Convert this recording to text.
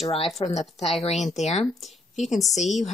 derived from the Pythagorean theorem. If you can see, you